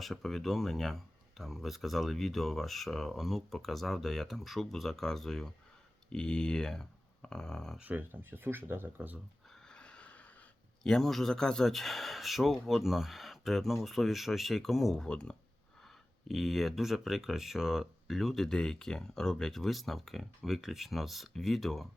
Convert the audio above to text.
Ваше повідомлення, там ви сказали, відео ваш онук показав, де я там шубу заказую. І що я там ще суші, да, заказував? Я можу заказувати що угодно, при одному слові, що ще й кому угодно. І дуже прикро, що люди деякі роблять висновки виключно з відео.